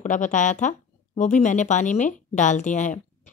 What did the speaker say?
टुकड़ा बताया था वो भी मैंने पानी में डाल दिया है।